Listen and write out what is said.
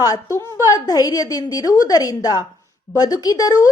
ತುಂಬ ಧೈರ್ಯದಿಂದಿರುವುದರಿಂದ ಬದುಕಿದರೂ.